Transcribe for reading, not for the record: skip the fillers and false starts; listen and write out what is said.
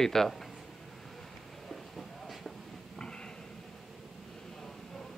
Ita.